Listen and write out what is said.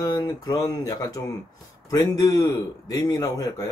그런 약간 좀 브랜드 네이밍이라고 해야 할까요?